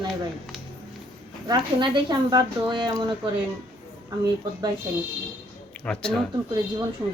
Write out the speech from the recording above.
নাই ভাই, রাখে না দেখে আমি বাধ্য হয়ে মনে করেন আমি এই পথ বাইছে নিছি। আচ্ছা। নতুন করে জীবন সঙ্গী।